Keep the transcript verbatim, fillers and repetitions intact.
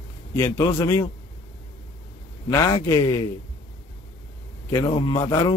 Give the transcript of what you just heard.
Y entonces, mijo, nada que, que nos mataron.